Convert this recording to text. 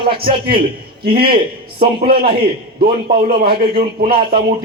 लक्षात येईल की हे संपलं नाही, दोन पावलं मागे घेऊन पुन्हा आता मोठी.